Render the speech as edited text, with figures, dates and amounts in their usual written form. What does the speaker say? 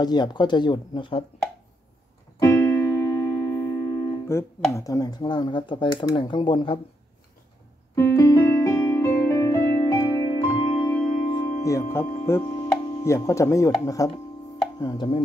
เหยียบก็จะหยุดนะครับ ปึ๊บตำแหน่งข้างล่างนะครับต่อไปตำแหน่งข้างบนครับ เหยียบครับปึ๊บเหยียบก็จะไม่หยุดนะครับ จะไม่